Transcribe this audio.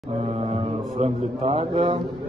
Friendly Tavern.